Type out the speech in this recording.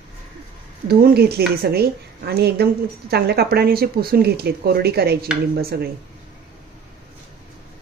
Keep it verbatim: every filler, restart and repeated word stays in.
धुवून घेतलेली सगळी आणि एकदम चांगल्या कपड्याने असे पुसून घेतलेत, कोरडी करायची लिंब सगळी.